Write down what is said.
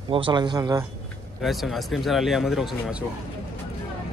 Wap salani sangka. Guys, chwng ice cream chalaliya, amotwi rok se nung.